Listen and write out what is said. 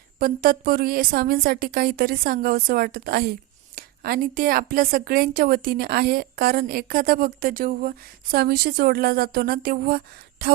पण तत्पूर्वी स्वामींसाठी काहीतरी सांगावंसं वाटत आहे आणि ते आपल्या सगळ्यांच्या वतीने आहे. कारण एखादा भक्त जेव्हा स्वामींशी जोडला जातो ना, तेव्हा.